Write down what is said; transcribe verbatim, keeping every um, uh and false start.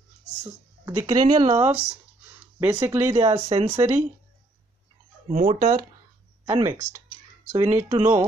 So the cranial nerves, basically they are sensory, motor and mixed. So we need to know.